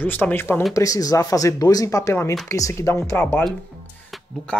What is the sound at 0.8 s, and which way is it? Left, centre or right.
Speech, left.